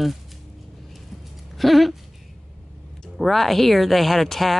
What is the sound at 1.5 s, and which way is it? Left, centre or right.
Speech, centre.